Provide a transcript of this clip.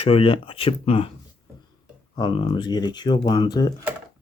Şöyle açıp mı almamız gerekiyor bandı?